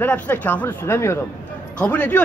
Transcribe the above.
Ben hepsine kafir söylemiyorum. Kabul ediyor.